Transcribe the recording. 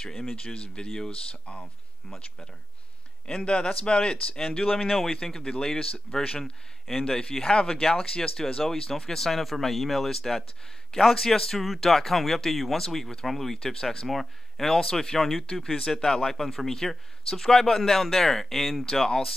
Your images, videos much better. And that's about it. And do let me know what you think of the latest version. And if you have a Galaxy S2, as always, don't forget to sign up for my email list at galaxys2root.com. We update you once a week with ROM of the Week tips, hacks, and more. And also, if you're on YouTube, please hit that like button for me here, subscribe button down there, and I'll